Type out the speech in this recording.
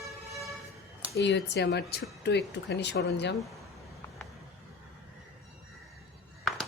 এই হচ্ছে আমার ছোট্ট একটুখানি সরঞ্জাম।